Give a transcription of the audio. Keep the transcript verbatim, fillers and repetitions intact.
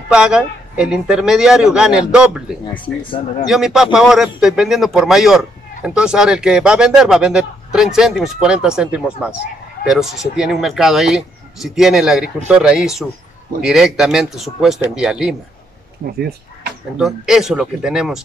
Pagan, el intermediario gana el doble. Yo mi papa ahora estoy vendiendo por mayor. Entonces ahora el que va a vender, va a vender treinta céntimos, cuarenta céntimos más. Pero si se tiene un mercado ahí, si tiene el agricultor ahí su, directamente su puesto en Vía Lima. Así es. Entonces, eso es lo que tenemos.